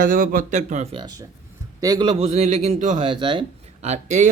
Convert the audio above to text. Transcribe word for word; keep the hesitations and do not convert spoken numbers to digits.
যাবে, প্রত্যেক হরফে আসে। তো এগুলো বুঝে নিলে কিন্তু হয়ে যায়। আর এই।